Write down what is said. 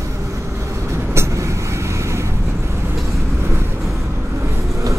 (no speech)